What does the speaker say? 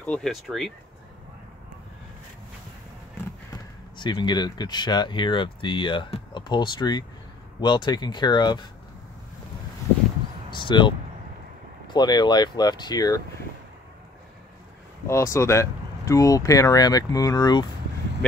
History. See if we can get a good shot here of the upholstery. Well taken care of. Still plenty of life left here. Also that dual panoramic moonroof.